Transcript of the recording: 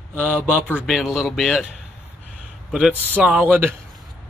Bumper's bent a little bit, but it's solid.